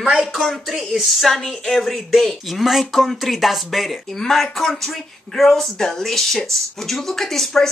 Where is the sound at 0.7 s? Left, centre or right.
Centre.